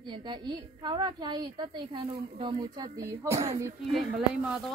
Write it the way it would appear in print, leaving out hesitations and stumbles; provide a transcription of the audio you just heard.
ပြင်တတ်၏။ ထာဝရဘုရား၏ သက်သေခံတော်မူချက်သည် ဟုတ်မှန်သည်ဖြစ်၍ မလိမ္မာသော